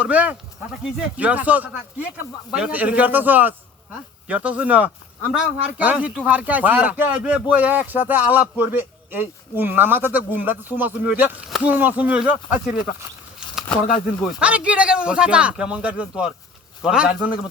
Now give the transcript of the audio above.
করবে? চাচা, কি যে কি হচ্ছ? চাচা, কি একটা এটা কি করতাছস? হ্যাঁ? কি করতাছস না? আমরা ফারকে আছি, একটু ফারকে আছি। পার্কে আইবে, বই একসাথে আলাপ করবে। এই উন্না মাথাতে গুমরাতে সুমাসুমি হইছে, সুমাসুমি হইছে। আচ্ছা রে, তোর গাড়ি কই? আরে কি রে তোর চাচা? কেমন গাড়ি তোর? তোর হ্যাঁ? গাড়ি?